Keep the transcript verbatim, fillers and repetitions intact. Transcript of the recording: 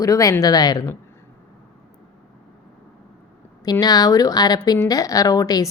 കുരു വെന്തതായിരുന്നു. പിന്നെ ആ ഒരു അരപ്പിന്റെ റോ ടേസ്റ്റ്.